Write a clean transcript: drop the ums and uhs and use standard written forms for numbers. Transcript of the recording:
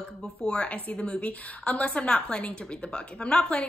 Before I see the movie, unless I'm not planning to read the book. If I'm not planning